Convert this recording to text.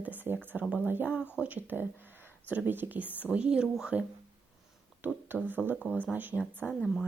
Як це робила я, хочете, зробіть якісь свої рухи. Тут великого значення це не має.